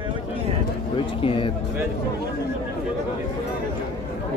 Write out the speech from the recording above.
2.500.